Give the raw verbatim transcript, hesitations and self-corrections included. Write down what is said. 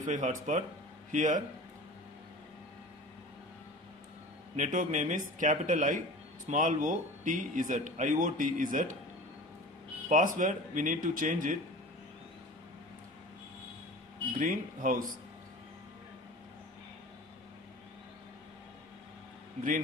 Wi-Fi hotspot. Here network name is capital I small o T Z, I O T Z. Password we need to change it. Greenhouse. Green.